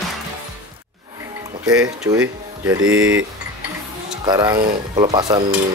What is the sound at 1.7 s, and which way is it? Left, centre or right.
Speech, centre.